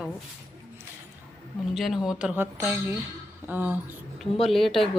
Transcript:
ಮುಂಜಾನೆ ಹೋಗ್ತಾರೆ ಹೊತ್ತಾಗಿ, ತುಂಬ ಲೇಟಾಗಿ.